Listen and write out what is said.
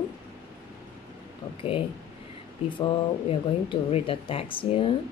Okay, before we are going to read the text here.